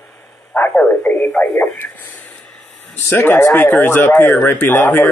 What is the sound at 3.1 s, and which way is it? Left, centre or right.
Speech, left.